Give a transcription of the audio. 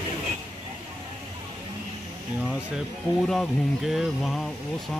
यहाँ से पूरा घूम के वहाँ वो।